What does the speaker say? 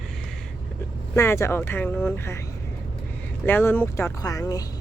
น่าจะออกทางโน้นค่ะ แล้วรถมุกจอดขวางไง